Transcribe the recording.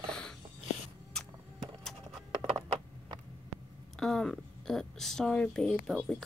Sorry, babe, but we